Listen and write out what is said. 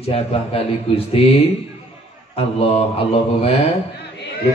Ijabah kali Gusti Allah. Allahumma.